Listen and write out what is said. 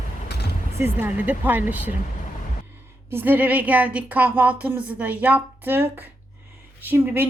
Sizlerle de paylaşırım. Bizler eve geldik. Kahvaltımızı da yaptık. Şimdi benim